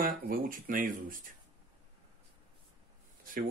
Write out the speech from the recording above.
Выучить наизусть. Всего.